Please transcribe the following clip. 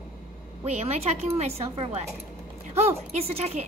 Wait, am I talking to myself or what? Oh, yes, attack it.